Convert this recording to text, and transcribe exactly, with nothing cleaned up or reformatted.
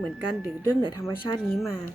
มือนกันหรือเรื่องเหนือธรรมชาตินี้มา